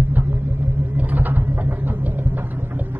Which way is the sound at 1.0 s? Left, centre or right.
Right.